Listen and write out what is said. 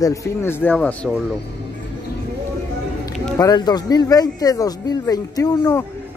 Delfines de Abasolo. Para el 2020-2021.